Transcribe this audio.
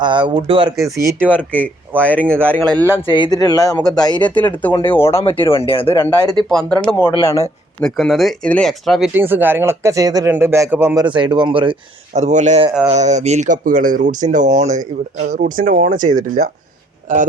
Wood work, seat work, wiring കാര്യങ്ങളെല്ലാം ചെയ്തിട്ടുള്ള, നമുക്ക് ധൈര്യത്തിൽ എടുത്തുകൊണ്ട് ഓടാൻ പറ്റിയൊരു വണ്ടിയാണ്. ഇത് 2012 മോഡലാണ് നിൽക്കുന്നത്. ഇതിൽ എക്സ്ട്രാ ഫിറ്റിങ്സ് കാര്യങ്ങളൊക്കെ ചെയ്തിട്ടുണ്ട്. Back bumper, side bumper, അതുപോലെ വീൽ കപ്പുകൾ, റൂട്ട്സിന്റെ ഓണ് ചെയ്തിട്ടില്ല.